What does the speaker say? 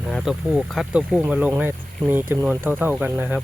หาตัวผู้คัดตัวผู้มาลงให้มีจำนวนเท่า ๆกันนะครับ